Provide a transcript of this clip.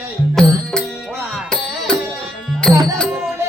நான். கடவுளே.